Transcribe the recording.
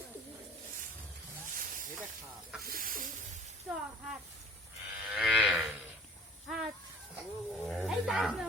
এটা খা। হাত। হাত। এই।